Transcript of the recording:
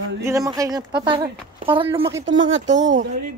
Hindi naman kailangan, para lumaki itong mga to.